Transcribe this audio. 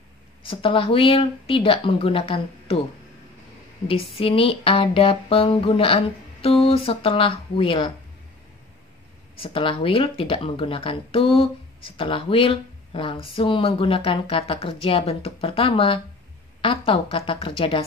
Setelah will tidak menggunakan to. Di sini ada penggunaan to setelah will. Setelah will tidak menggunakan to, setelah will langsung menggunakan kata kerja bentuk pertama atau kata kerja dasar.